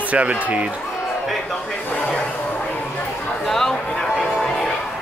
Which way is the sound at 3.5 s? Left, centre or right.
Centre.